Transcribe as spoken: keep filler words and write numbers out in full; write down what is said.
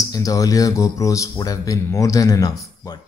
In the earlier GoPros would have been more than enough, but